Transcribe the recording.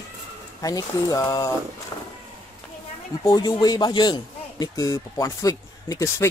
ហើយនេះគឺអំពូល UV របស់យើងនេះគឺប្រព័ន្ធ switch នេះគឺ switch។